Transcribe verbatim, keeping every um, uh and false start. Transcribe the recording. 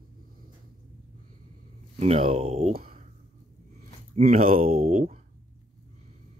No. No.